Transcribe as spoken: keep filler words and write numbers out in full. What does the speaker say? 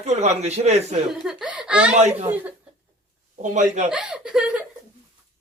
학교를 가는 거 싫어했어요. Oh my God. Oh my God.